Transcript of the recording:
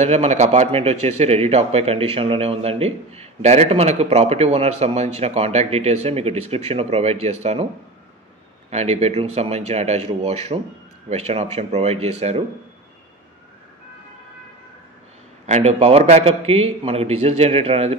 మనకు అపార్ట్మెంట్ వచ్చేసి ready to occupy కండిషన్లోనే ఉందండి. డైరెక్ట్ మనకు ప్రాపర్టీ ఓనర్ సంబంధించిన కాంటాక్ట్ డీటెయిల్స్ మీకు డిస్క్రిప్షన్లో ప్రొవైడ్ చేస్తాను. అండ్ ఈ బెడ్రూమ్కి సంబంధించిన attached washroom, western option provide చేశారు. అండ్ పవర్ బ్యాకప్కి మనకు డీజిల్ జనరేటర్ అనేది.